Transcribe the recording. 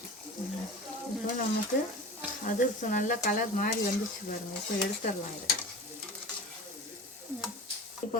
இப்போ நமக்கு அதிரசம் நல்லா கலர் மாறி வந்துச்சு பாருங்க. இப்போ எடுத்துடலாம் இதை. இப்போ.